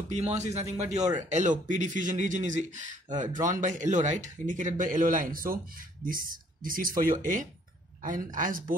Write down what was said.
PMOS is nothing but your yellow. P diffusion region is drawn by yellow, right? Indicated by yellow line. So this is for your A, and as